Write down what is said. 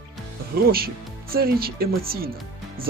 Гроші – це річ емоційна.